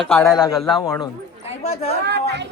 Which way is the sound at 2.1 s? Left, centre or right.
Right.